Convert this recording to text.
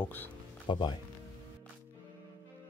Folks. Bye-bye.